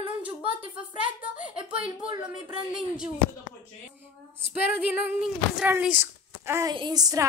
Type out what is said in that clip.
Un giubbotto e fa freddo e poi il bullo mi prende in giù. Spero di non incontrarli in strada.